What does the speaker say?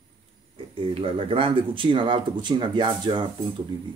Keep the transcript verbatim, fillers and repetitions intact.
E, e la, la grande cucina, l'alta cucina viaggia appunto di, di,